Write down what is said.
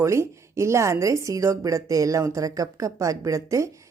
ಇಲ್ಲ ಅಂದರೆ ಸೀದೋಗ್ಬಿಡುತ್ತೆ, ಎಲ್ಲ ಒಂಥರ ಕಪ್ ಕಪ್ಪಾಗಿಬಿಡುತ್ತೆ.